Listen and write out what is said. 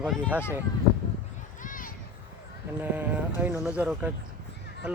બાકી થશે અને અહીંનો નજારો કંઈક.